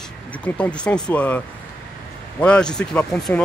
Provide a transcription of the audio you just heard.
Du content du sens où, voilà, je sais qu'il va prendre son